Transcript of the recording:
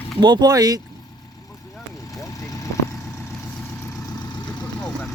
บ่พออีก บ่เป็นหยังนี่ของเต็ง มีคนเว้ากัน